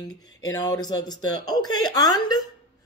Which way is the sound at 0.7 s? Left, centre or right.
Centre.